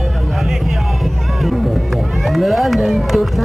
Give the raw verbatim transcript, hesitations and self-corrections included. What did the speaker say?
เหลือหนึ่งจุด